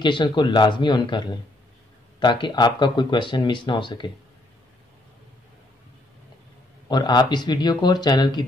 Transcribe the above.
Notification को लाजमी on कर लें ताकि आपका कोई क्वेश्चन मिस ना हो सके। और आप इस वीडियो को और चैनल की।